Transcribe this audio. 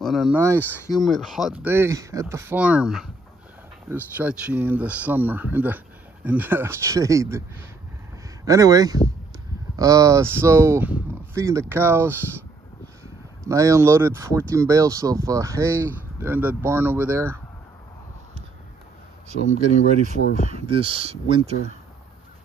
On a nice, humid, hot day at the farm. There's Chachi in the summer, in the shade. Anyway, so feeding the cows. And I unloaded 14 bales of hay there in that barn over there. So I'm getting ready for this winter.